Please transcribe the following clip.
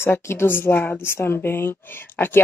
Aqui dos lados também. Aqui.